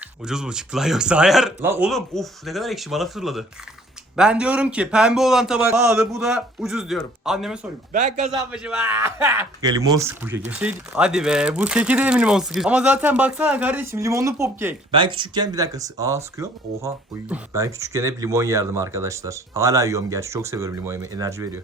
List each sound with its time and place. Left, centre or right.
0.3 s a man's voice: centre
8.0 s a man's voice: right
8.3 s speech: centre